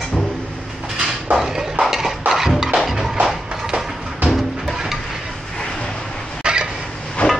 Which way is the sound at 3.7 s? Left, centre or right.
Right.